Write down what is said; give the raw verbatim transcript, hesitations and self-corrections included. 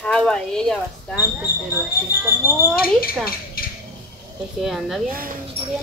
A ella bastante, pero así es como arica. Es que anda bien, bien.